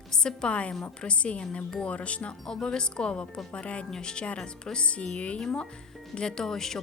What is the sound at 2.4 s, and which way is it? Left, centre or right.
A woman's voice, centre.